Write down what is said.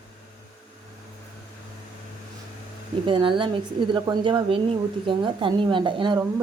இப்போ இதை நல்லா மிக்ஸ். இதில் கொஞ்சமாக வெந்நி ஊற்றிக்கோங்க, தண்ணி வேண்டாம். ஏன்னா ரொம்ப